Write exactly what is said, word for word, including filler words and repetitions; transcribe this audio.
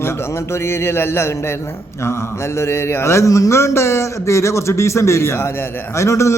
അങ്ങനത്തെ അങ്ങനത്തെ ഒരു ഏരിയയിലല്ല ഉണ്ടായിരുന്നത്. ആ ആ. നല്ലൊരു ഏരിയ. അതായത് നിങ്ങളുടെ ഏരിയ കുറച്ച് ഡീസന്റ് ഏരിയ. അതെ അതെ. അതിനോണ്ട്.